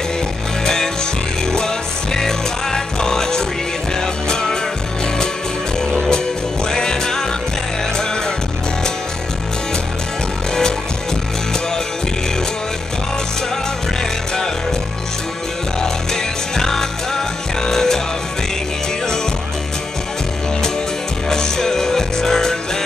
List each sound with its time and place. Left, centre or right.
1.4 s music: centre
5.9 s music: centre
15.8 s music: centre
21.3 s music: centre